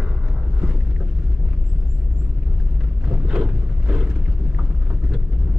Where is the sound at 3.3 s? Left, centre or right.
Centre.